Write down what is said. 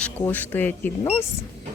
Коштує піднос.